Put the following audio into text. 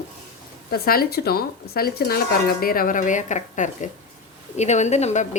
இப்போ சலிச்சிட்டோம். சலிச்சனால பாருங்கள், அப்படியே ரவை ரவையாக கரெக்டாக இருக்குது. இதை வந்து நம்ம அப்படி.